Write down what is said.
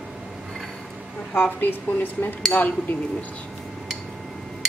और half tea spoon इसमें लाल कुटी हुई मिर्च।